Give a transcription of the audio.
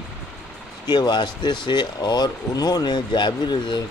के वास्ते से और उन्होंने जाबिर।